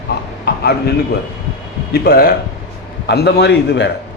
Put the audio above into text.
அப்படி நின்றுக்குவார். இப்போ அந்த மாதிரி இது வேறு.